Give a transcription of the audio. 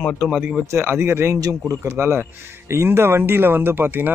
மற்றும் அதிக ரேஞ்சும் கொடுக்கறதால இந்த வண்டியில் வந்து பார்த்தீங்கன்னா.